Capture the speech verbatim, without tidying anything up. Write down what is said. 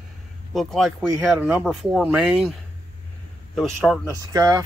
Looked like we had a number four main that was starting to scuff.